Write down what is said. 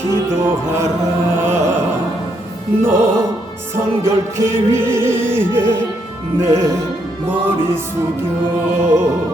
기도하라. 너 성결케 위해 내 머리 숙여.